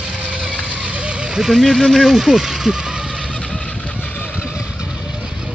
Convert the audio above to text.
Это медленные лодки.